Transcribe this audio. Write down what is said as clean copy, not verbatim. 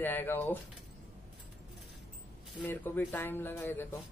जाएगा वो। मेरे को भी टाइम लगा, ये देखो।